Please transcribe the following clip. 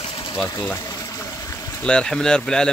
تبارك الله، الله يرحمنا يا رب العالمين.